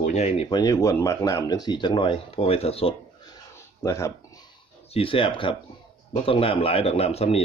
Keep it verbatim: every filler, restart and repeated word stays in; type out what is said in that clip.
ใหญ่นี่พ่อใหญ่อ้วนมักน้ำจังสี่จังหน่อยเพราะไว้ถ้าสด นะครับ สีแซ่บครับบ่ต้องน้ำหลายดอกน้ำซ้ำนี้